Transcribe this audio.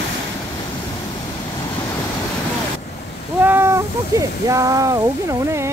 우와, 꺽지. 야, 오긴 오네.